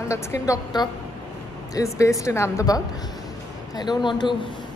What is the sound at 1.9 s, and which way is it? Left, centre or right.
A woman's voice, centre.